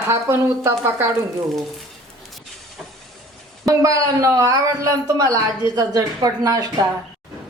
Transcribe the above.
हा पण उत्तापा काढून घेऊ. मग बाळांनो, आवडला ना तुम्हाला आजीचा झटपट नाश्ता?